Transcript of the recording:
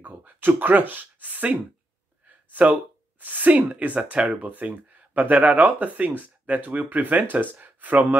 To crush sin. So sin is a terrible thing, but there are other things that will prevent us from